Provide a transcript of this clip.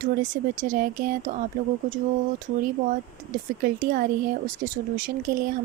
थोड़े से बच्चे रह गए हैं, तो आप लोगों को जो थोड़ी बहुत डिफ़िकल्टी आ रही है उसके सोल्यूशन के लिए हम।